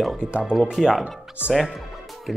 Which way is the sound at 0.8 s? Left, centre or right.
Centre.